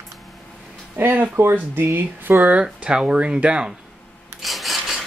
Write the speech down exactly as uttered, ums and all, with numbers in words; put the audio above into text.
And of course D for towering down.